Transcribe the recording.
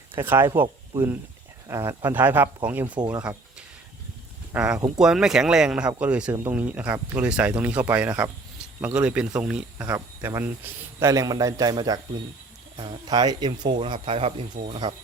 คล้ายๆ พวกปืน พันท้ายพับของ M4 นะครับ ผมกลัวมันไม่แข็งแรงนะครับ ก็เลยเสริมตรงนี้นะครับ ก็เลยใส่ตรงนี้เข้าไปนะครับ มันก็เลยเป็นทรงนี้นะครับ แต่มันได้แรงบันดาลใจมาจากปืน ท้าย M4 นะครับ ท้ายพับ M4 นะครับ